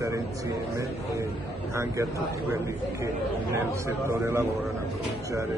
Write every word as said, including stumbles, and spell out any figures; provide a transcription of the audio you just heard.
Insieme e anche a tutti quelli che nel settore lavorano, a cominciare.